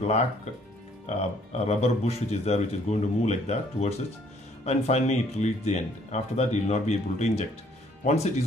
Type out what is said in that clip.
Black rubber bush which is there, which is going to move like that towards it, and finally it will reach the end. After that, you will not be able to inject. Once it is